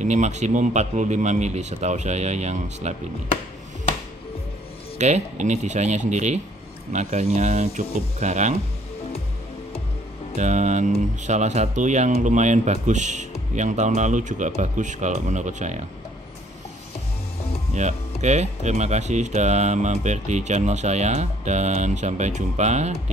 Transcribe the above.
Ini maksimum 45 mili setahu saya yang slab ini. Oke, ini desainnya sendiri. Naganya cukup garang dan salah satu yang lumayan bagus, yang tahun lalu juga bagus kalau menurut saya. Ya, oke, terima kasih sudah mampir di channel saya dan sampai jumpa.